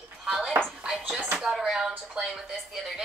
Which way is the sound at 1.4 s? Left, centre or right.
Centre.